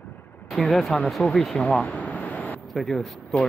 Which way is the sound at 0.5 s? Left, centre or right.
Centre.